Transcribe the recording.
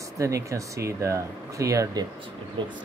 Then you can see the clear depth. It looks.